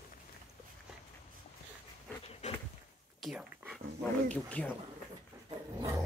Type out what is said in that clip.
Get him. Lola, go get him.